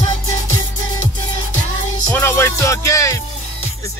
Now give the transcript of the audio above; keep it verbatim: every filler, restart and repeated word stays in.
On our way to a game. It's